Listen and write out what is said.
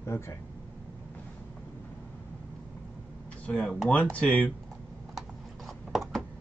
Okay. So we got 1, 2.